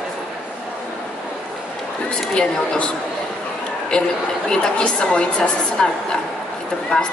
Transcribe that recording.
Yksi pieni otos, miltä kissa voi itse asiassa näyttää. Sitten me päästään.